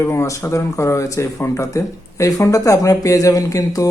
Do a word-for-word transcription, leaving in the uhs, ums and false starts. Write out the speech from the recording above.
এবং অসাধারণ করা হয়েছে এই ফোনটাতে। এই ফোনটাতে আপনারা পেয়ে যাবেন কিন্তু।